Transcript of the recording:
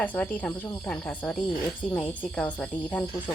สวัสดีท่านผู้ชมทุกท่านค่ะ สวัสดี FC ใหม่ FC เก่า สวัสดีท่านผู้ชม